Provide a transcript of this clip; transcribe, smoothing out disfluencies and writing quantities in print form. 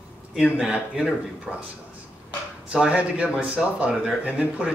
in that interview process. So I had to get myself out of there and then put a